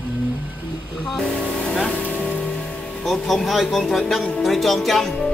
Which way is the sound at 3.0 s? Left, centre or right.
Centre.